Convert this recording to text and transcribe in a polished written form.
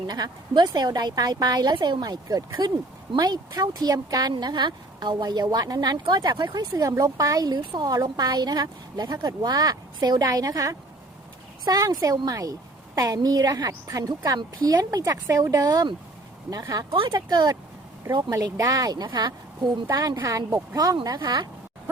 นะคะ เมื่อเซลล์ใดตายไปแล้วเซลล์ใหม่เกิดขึ้นไม่เท่าเทียมกันนะคะ อวัยวะนั้นๆ ก็จะค่อยๆเสื่อมลงไปหรือฝ่อลงไปนะคะ และถ้าเกิดว่าเซลล์ใดนะคะ สร้างเซลล์ใหม่ แต่มีรหัสพันธุกรรมเพี้ยนไปจากเซลล์เดิมนะคะ ก็จะเกิดโรคมะเร็งได้นะคะ ภูมิต้านทานบกพร่องนะคะ